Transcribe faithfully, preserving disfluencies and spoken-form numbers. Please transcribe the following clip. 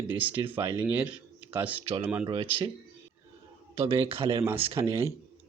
ব্রিজটির পাইলিংয়ের কাজ চলমান রয়েছে। তবে খালের মাঝখানে।